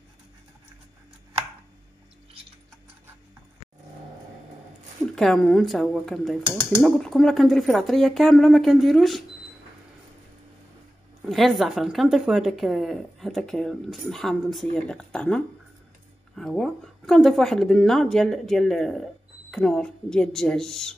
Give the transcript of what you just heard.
الكمون حتى هو كنضيفوه. كما قلت لكم راه كنديروا فيه العطريه كاملة، ما كنديروش غير الزعفران. كنضيفوا هذاك الحامض المصير اللي قطعنا ها هو، وكنضيف واحد البنه ديال كنور ديال الدجاج.